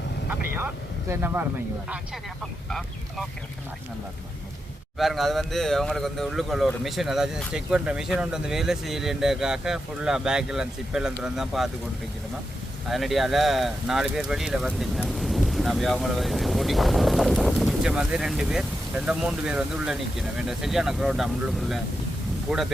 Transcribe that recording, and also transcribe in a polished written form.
அப்படியா? சரி, நான் வரேன், இங்கே வரேன். சரி, அப்போ ஓகே ஓகே, பாய். நல்லா இருக்கும். பாருங்க, அது வந்து அவங்களுக்கு வந்து உள்ளுக்குள்ள ஒரு மிஷின், அதாவது செக் பண்ணுற மிஷின் ஒன்று வந்து வேலை செய்யலைன்றதுக்காக ஃபுல்லாக பேக்கெல்லாம் சிப்பெல்லாம் திறந்து தான் பார்த்து கொண்டிருக்கிறோமா. அதனடியால் நாலு பேர் வெளியில் வந்துட்டாங்க. நான் போய் அவங்கள போய் கூட்டிக் கொண்டு மிச்சம் வந்து ரெண்டு பேர், ரெண்டு மூணு பேர் வந்து உள்ளே நிற்கணும். வேண்டாம், சரியான க்ரௌட்டா முள்ளுக்குள்ள கூட.